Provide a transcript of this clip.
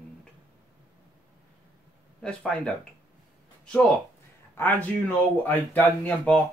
Let's find out. So, as you know, I've done the unboxing.